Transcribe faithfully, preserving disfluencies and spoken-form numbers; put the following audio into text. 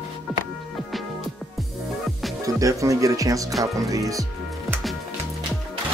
So definitely get a chance to cop one of these.